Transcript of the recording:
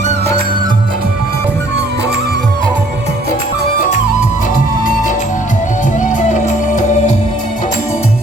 (no speech)